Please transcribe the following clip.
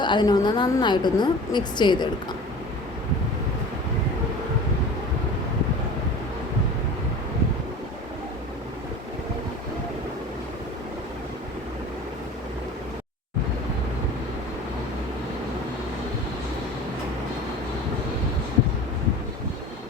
അതിനൊന്ന് നന്നായിട്ടൊന്ന് മിക്സ് ചെയ്തെടുക്കാം.